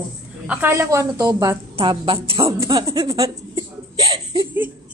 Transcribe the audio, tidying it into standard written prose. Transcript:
Akala ko ano to, bathtub, bathtub, bathtub.